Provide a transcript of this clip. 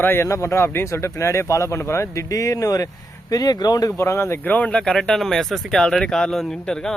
என்ன பண்றா அப்படின்னு சொல்லிட்டு பின்னாடியே ஃபாலோ பண்ண போறாங்க. திடீர்னு ஒரு பெரிய கிரவுண்டுக்கு போறாங்க. அந்த கிரவுண்ட்ல கரெக்டாக நம்ம எஸ்எஸ்கே ஆல்ரெடி கார்ல வந்து நின்றுட்டு இருக்கான்.